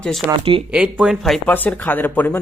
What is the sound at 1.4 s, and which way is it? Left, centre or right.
Speech, left.